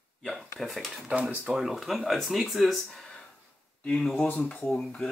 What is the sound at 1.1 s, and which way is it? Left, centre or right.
Speech, right.